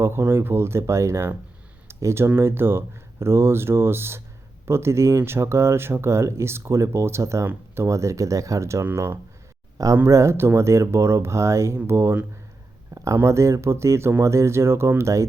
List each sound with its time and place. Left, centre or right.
0.0 s speech: right
12.9 s a sound: right
13.2 s speech: right